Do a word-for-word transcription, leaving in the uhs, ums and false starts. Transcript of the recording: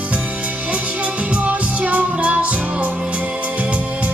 Ten świat miłością rażony.